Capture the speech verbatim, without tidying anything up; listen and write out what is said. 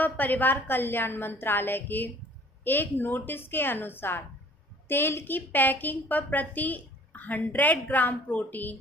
परिवार कल्याण मंत्रालय के एक नोटिस के अनुसार तेल की पैकिंग पर प्रति hundred gram protein.